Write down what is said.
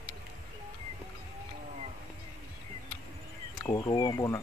គោរបងប្អូន។